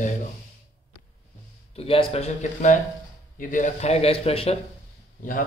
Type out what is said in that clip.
जाएगा। तो gas pressure कितना है ये दे रखा है, गैस प्रेशर यहाँ।